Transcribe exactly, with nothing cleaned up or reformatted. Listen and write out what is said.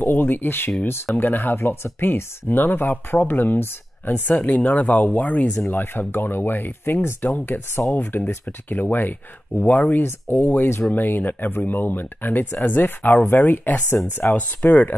All the issues, I'm gonna have lots of peace. None of our problems and certainly none of our worries in life have gone away. Things don't get solved in this particular way. Worries always remain at every moment. And it's as if our very essence, our spirit